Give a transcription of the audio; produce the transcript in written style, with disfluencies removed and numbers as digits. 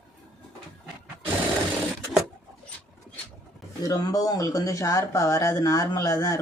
இது ரொம்பவும் உங்களுக்கு வந்து ஷார்ப்பாக வராது, நார்மலாக தான்.